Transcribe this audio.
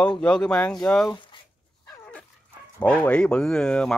Vô cái mang vô. Bộ ỉ bự.